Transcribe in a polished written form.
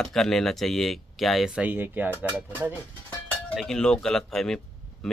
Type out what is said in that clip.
कर लेना चाहिए क्या ये सही है क्या गलत है ना जी। लेकिन लोग गलत फहमी।